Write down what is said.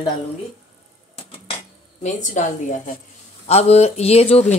डालूंगी, मिर्च डाल दिया है। अब ये जो